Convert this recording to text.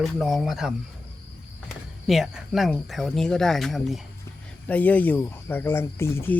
ลูกน้องมาทำ เนี่ยนั่งแถวนี้ก็ได้นะครับนี่ ได้เยอะอยู่เรากำลังตีที่